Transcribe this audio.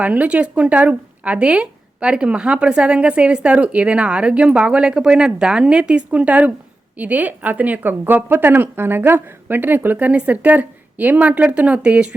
పనులు చేసుకుంటారు. అదే వారికి మహాప్రసాదంగా సేవిస్తారు. ఏదైనా ఆరోగ్యం బాగోలేకపోయినా దాన్నే తీసుకుంటారు. ఇదే అతని యొక్క గొప్పతనం అనగా వెంటనే కులకర్ణి సర్కార్, ఏం మాట్లాడుతున్నావు తేజస్వి?